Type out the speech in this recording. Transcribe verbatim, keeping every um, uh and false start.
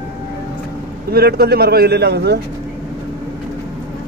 तुमी रेट कसली मारपाक गेलेले हांगासर?